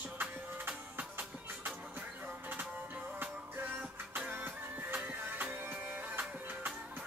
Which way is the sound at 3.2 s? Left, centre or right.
Right.